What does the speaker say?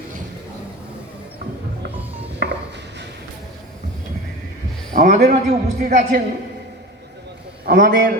আমাদের মাঝে উপস্থিত আছেন আমাদের।